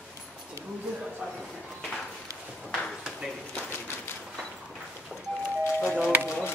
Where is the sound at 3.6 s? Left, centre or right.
Left.